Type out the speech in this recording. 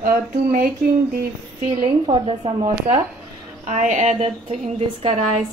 To making the filling for the samosa, I added in this karai